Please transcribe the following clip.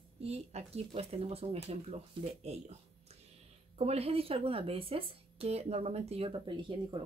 Y aquí pues tenemos un ejemplo de ello. Como les he dicho algunas veces, que normalmente yo el papel higiénico lo